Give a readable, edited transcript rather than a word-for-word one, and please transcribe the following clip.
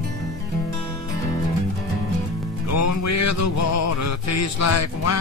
Going where the water tastes like wine.